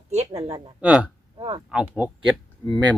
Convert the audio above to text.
7 นั่นล่ะน่ะ เออ เออ เอา 67 แม่